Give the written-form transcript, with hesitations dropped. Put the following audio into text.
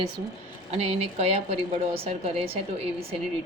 શું અને એને કયા પરિબળો અસર કરે છે, તો એ વિશેની.